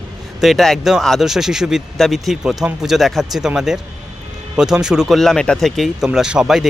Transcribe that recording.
তো এটা একদম আদর্শ শিশু বিদ্যাবীথির প্রথম পুজো দেখাচ্ছি তোমাদের। প্রথম শুরু করলাম এটা থেকেই, তোমরা সবাই।